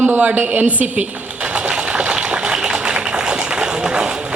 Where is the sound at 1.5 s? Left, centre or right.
Right.